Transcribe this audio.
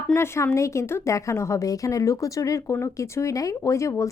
আপনার সামনেই কিন্তু দেখানো হবে। এখানে লুকোচুরির কোনো কিছুই নাই। ওই যে।